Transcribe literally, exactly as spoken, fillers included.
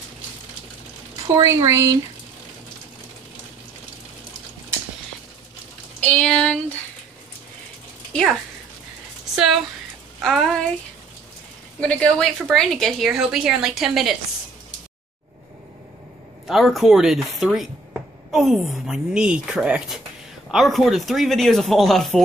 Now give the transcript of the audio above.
Pouring rain. And yeah. So I am gonna go wait for Brandon to get here. He'll be here in like ten minutes. I recorded three... Oh, my knee cracked. I recorded three videos of Fallout four.